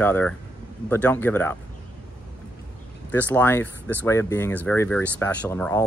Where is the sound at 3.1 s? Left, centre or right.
Centre.